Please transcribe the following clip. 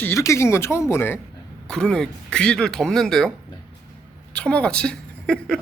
이렇게 긴 건 처음 보네. 그러네. 귀를 덮는데요? 네. 처마같이?